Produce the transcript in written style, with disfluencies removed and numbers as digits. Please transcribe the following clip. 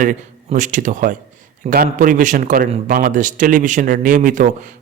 অনুষ্ঠিত হয়। গান পরিবেশন করেন বাংলাদেশ টেলিভিশনের নিয়মিত।